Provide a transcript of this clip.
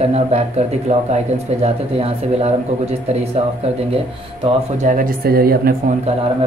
करना और बैक करते क्लॉक आइकन्स पे जाते तो यहाँ से भी अलार्म को कुछ इस तरीके से ऑफ कर देंगे तो ऑफ हो जाएगा, जिससे जरिए अपने फ़ोन का अलार्म।